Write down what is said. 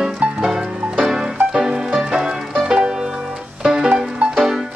(no speech)